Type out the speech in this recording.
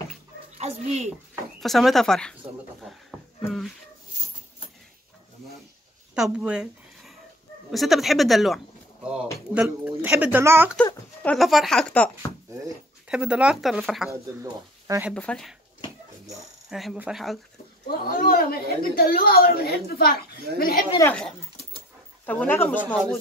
حاسبين. فسميتها فرحه. سميتها فرحه. تمام. طب بس انت بتحب الدلوعة؟ آه. بتحب الدلوعة أكتر ولا فرحه أكتر؟ إيه؟ تحب الدلوعة أكتر ولا فرحه لا أكتر؟ الدلوعة. أنا أحب فرحه. الدلوعة. أنا أحب فرحه أكتر. ولا بنحب الدلوعة ولا بنحب فرح، بنحب نغم. طب ونغم مش موجود.